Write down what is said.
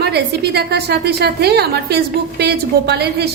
আমার রেসিপি দেখার সাথে সাথে আমার ফেসবুক পেজ গোপালের হেসেল।